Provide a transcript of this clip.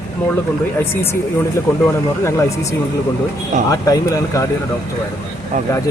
മുകളിൽ കൊണ്ടുപോയി ICC യൂണിറ്റിൽ കൊണ്ടുപോകണമെന്ന് പറഞ്ഞ് ഞങ്ങൾ ICC യൂണിറ്റിൽ കൊണ്ടുപോയി. ആ ടൈമിലാണ് കാർഡിയോ ഡോക്ടർ വരുന്നത്. രാജേഷ്.